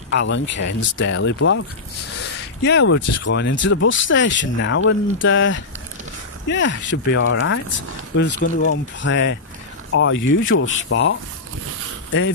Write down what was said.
Alan Kane's Daily Blog. Yeah, we're just going into the bus station now and yeah, should be alright. We're just going to go and play our usual spot.